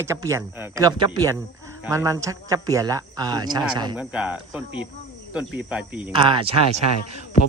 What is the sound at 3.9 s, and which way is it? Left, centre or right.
Cricket, centre.